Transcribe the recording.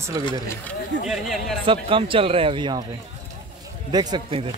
लोग इधर है, सब काम चल रहा है अभी यहाँ पे, देख सकते हैं इधर।